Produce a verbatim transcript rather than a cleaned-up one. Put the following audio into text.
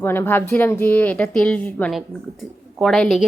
মানে ভাবছিলাম যে এটা তেল মানে কড়াই লেগে।